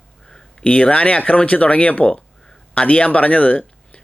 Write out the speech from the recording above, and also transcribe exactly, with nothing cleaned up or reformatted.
ഇറാനെ ആക്രമിച്ച് തുടങ്ങിയപ്പോൾ അത് ഞാൻ പറഞ്ഞത്.